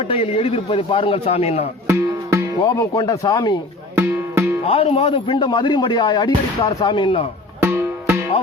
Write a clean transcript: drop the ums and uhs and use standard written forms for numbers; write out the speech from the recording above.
எழுதியிருப்பதை பாருங்கள் சாமின்னா. கோபம் கொண்ட சாமி 6 மாதம் பிண்டம் அதிரிம்படியாய் அடியடித்தார் சாமின்னா.